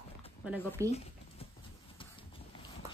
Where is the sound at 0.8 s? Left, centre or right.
Centre.